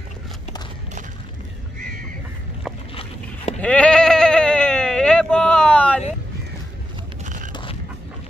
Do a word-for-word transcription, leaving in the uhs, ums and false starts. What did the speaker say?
हे हे ball.